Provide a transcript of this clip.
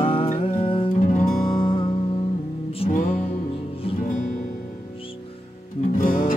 I once was lost, but